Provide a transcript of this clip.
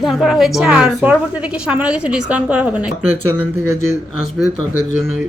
করা হয়েছে। আর পরবর্তীতে কি সামান্য কিছু ডিসকাউন্ট করা হবে না? আপনার চ্যানেল থেকে যে আসবে তাদের জন্য।